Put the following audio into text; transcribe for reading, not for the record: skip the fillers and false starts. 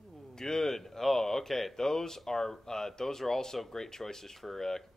Good. Oh, okay. Those are also great choices for.